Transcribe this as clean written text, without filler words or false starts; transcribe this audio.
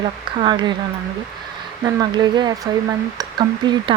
ಹೇಳೋಕ್ಕಾಗಲಿಲ್ಲ ನನಗೆ. ನನ್ನ ಮಗಳಿಗೆ 5 ಮಂತ್ ಕಂಪ್ಲೀಟ್.